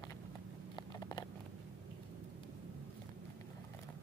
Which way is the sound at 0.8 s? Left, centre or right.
Centre.